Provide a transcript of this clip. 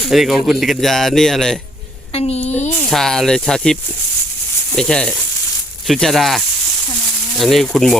อันนี้ของคุณกัญญานี่อะไร อันนี้ ชาอะไรชาทิพย์ ไม่ใช่ สุชาดา อันนี้คุณหมอ